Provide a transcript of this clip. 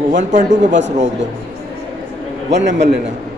1.2 पे बस रोक दो, 1 ml लेना।